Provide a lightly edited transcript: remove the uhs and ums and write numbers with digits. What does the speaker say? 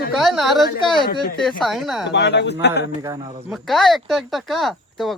तू काय नाराज काय आहे ते सांग ना. नाही रे, मी काय नाराज. मग काय एकटा एकटा का तेव्हा?